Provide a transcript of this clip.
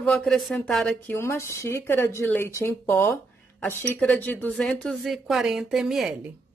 Vou acrescentar aqui uma xícara de leite em pó, a xícara de 240 ml.